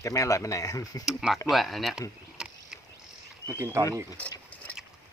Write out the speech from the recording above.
จะไม่อร่อยไปไหน หมักด้วยอันเนี้ย มากินตอนนี้อีก